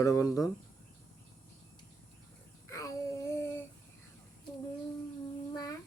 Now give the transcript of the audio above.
বলতো। আল্লাহুম্মা।